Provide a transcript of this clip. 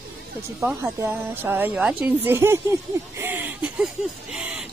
Thì chỉ bảo hạt tiền sợ yếu chuyện gì.